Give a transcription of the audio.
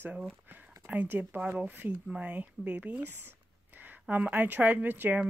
So I did bottle feed my babies. I tried with Jeremy.